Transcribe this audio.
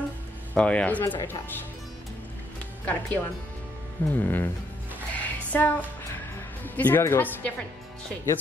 Oh yeah. These ones are attached. Got to peel them. So these are cut different shapes.